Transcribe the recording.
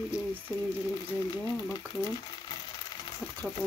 Seyircileri güzelce bakın. Kat kat.